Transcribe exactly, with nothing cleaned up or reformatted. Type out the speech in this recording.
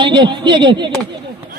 ये गेंद।